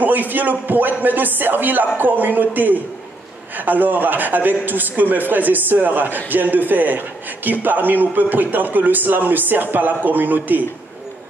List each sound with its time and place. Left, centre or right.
0.0 s a man's voice: right